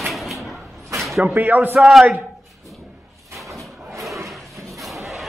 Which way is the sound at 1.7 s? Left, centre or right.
Centre.